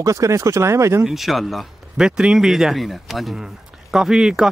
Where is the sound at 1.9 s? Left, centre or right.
Centre.